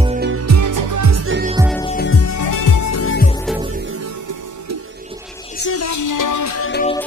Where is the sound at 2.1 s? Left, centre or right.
Left.